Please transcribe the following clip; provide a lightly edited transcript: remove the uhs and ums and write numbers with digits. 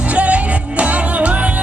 Chasing down.